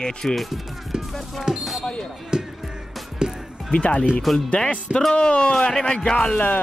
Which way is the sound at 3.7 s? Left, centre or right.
Left.